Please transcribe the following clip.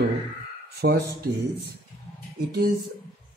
First is, it is